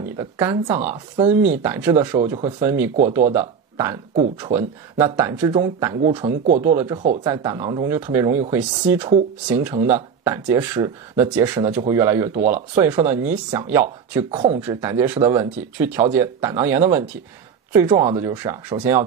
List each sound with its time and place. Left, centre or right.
0.2 s speech: centre
6.3 s speech: right
6.6 s speech: centre